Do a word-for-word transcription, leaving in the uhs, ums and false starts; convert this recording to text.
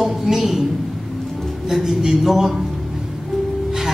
Don't mean that they did not.